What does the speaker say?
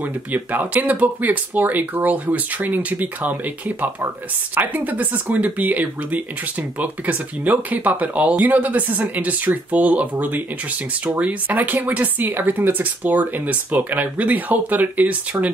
Going to be about. In the book, we explore a girl who is training to become a K-pop artist. I think that this is going to be a really interesting book because if you know K-pop at all, you know that this is an industry full of really interesting stories, and I can't wait to see everything that's explored in this book, and I really hope that it is turned